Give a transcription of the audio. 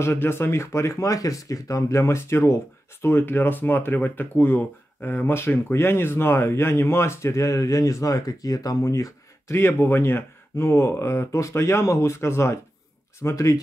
Даже для самих парикмахерских, там для мастеров, стоит ли рассматривать такую машинку, я не знаю, я не мастер, я не знаю, какие там у них требования. Но то, что я могу сказать, смотрите.